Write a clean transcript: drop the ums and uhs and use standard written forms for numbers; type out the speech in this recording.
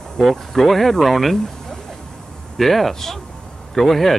Well, go ahead, Ronan. Yes. Go ahead.